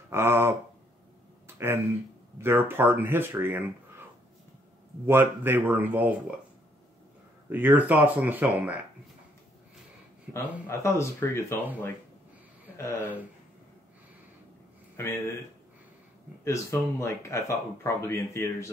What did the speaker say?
And their part in history and what they were involved with. Your thoughts on the film, Matt? I thought it was a pretty good film. Like, I mean, it was a film like I thought would probably be in theaters.